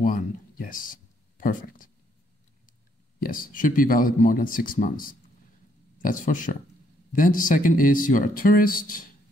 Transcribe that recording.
Yes, perfect. Yes, should be valid more than 6 months. That's for sure. Then the second is you are a tourist.